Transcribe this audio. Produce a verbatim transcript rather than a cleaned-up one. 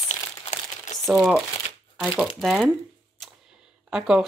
So I got them. I got